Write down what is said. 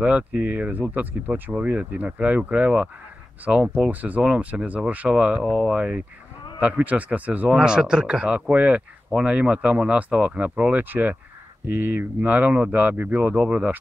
Gledati rezultatski, to ćemo vidjeti. Na kraju krajeva sa ovom polusezonom se ne završava takmičarska sezona. Naša trka. Tako je, ona ima tamo nastavak na proleće i naravno da bi bilo dobro da